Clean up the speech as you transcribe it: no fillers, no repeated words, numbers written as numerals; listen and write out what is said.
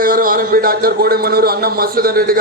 గారు, RMP doctor కోడెమనూరు అన్నం మధుసూదన్ రెడ్డి.